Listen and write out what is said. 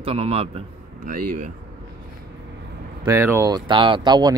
Nomás, ve. Ahí, ve. Pero está bonito.